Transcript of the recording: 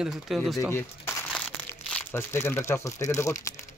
देख सकते हो दोस्तों। ये देखिए सस्ते के अंदर, चाहे सस्ते के देखो।